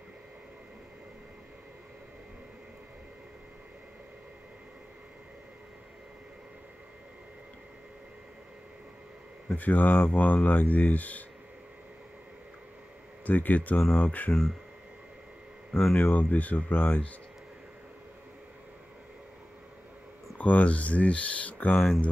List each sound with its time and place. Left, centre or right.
9.6 s speech: left
13.2 s speech: left
15.7 s speech: centre
16.0 s speech: left
20.3 s speech: left
21.7 s speech: centre